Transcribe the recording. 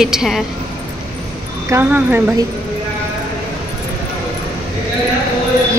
है कहाँ है भाई?